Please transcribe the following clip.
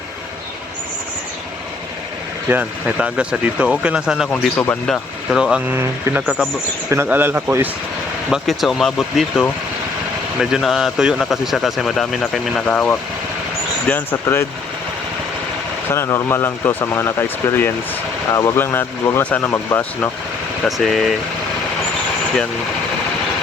Yan, may tagas siya dito. Okay lang sana kung dito banda. Pero ang pinag-alala ko is bakit siya umabot dito? Medyo natuyo na kasi siya kasi madami na kami nakahawak. Diyan sa thread, sana normal lang to sa mga naka-experience. Wag lang sana mag-bash, no? Kasi yan.